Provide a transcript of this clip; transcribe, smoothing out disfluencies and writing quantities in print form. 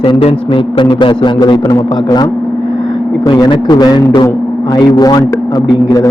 Sentence make பண்ணி பேசலாங்கிறத இப்போ நம்ம பார்க்கலாம். இப்போ எனக்கு வேண்டும், I want அப்படிங்கிறத.